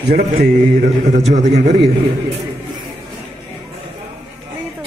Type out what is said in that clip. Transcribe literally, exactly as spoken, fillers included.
ઝડપથી રજૂઆત અહીંયા કરીએ.